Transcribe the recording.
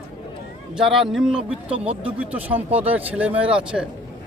যারা নিম্নবিত্ত মধ্যবিত্ত সম্প্রদায়ের ছেলেমেয়েরা আছে,